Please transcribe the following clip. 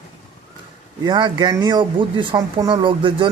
ইহা জ্ঞানী ও বুদ্ধি সম্পন্ন লোকদের জন্য।